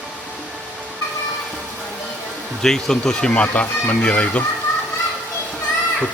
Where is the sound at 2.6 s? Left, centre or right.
Centre.